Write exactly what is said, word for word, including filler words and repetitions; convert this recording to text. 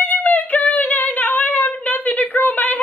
My curling iron, now I have nothing to curl my